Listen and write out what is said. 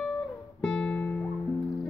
(no speech)